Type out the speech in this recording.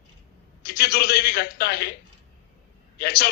किती दुर्दैवी घटना आहे. याच्यावर.